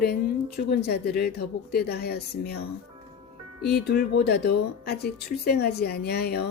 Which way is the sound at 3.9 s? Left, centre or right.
Left.